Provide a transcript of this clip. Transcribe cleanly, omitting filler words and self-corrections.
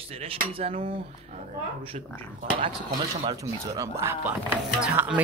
زرشک می‌زنه و روش اینجوری می‌کنه. حالا عکس کاملش هم براتون می‌ذارم. به به. طعم.